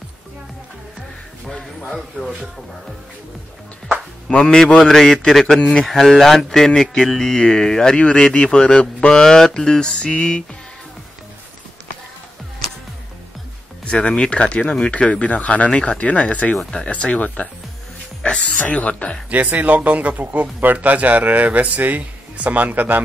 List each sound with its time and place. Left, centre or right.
2.0 s speech: centre
4.3 s speech: centre
5.6 s speech: centre
5.9 s speech: centre
13.8 s speech: centre
19.3 s speech: right